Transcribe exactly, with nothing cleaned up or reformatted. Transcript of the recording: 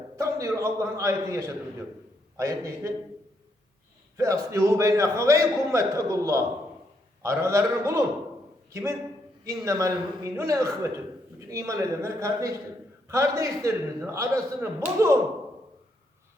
Tam diyor Allah'ın ayetini yaşadım diyor. Ayet neydi? Fe aslihu beyne ahaveykum vettekullah. Aralarını bulun. Kimin? İnnemel mu'minune ihvetun. Bütün iman edenler kardeştir. Kardeşlerinizin arasını bulun.